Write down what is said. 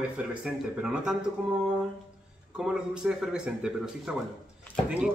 Efervescente, pero no tanto como los dulces efervescentes, pero sí está bueno. Tengo.